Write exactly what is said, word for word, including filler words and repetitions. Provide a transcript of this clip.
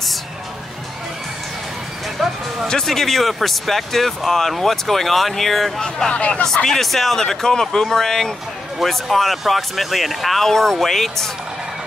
Just to give you a perspective on what's going on here, Speed of Sound, the Vekoma Boomerang, was on approximately an hour wait.